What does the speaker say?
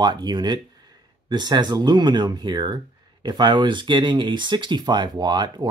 Watt unit, this has aluminum here. If I was getting a 65 watt or